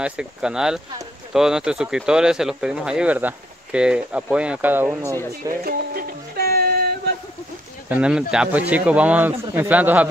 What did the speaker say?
A este canal, todos nuestros suscriptores, se los pedimos ahí, ¿verdad? Que apoyen a cada uno de ustedes. Ya pues chicos, vamos inflando.